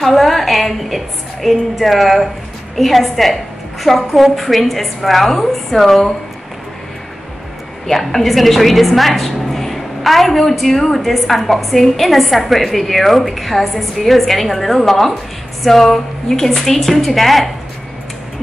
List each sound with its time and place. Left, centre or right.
0.0 s a woman's voice: centre
7.8 s a woman's voice: centre